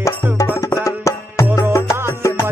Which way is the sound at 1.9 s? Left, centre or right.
Right.